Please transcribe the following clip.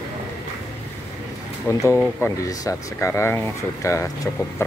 Untuk kondisi saat sekarang sudah cukup.